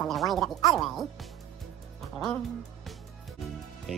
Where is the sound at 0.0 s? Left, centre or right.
Centre.